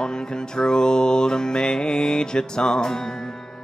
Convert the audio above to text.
Control to Major Tom.